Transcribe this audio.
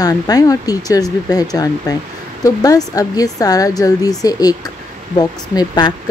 पाएँ और टीचर्स भी पहचान पाएँ। तो बस अब ये सारा जल्दी से एक बॉक्स में पैक।